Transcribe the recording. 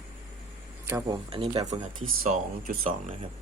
ครับผม อันนี้แบบฝึกหัดที่ 2.2 นะครับ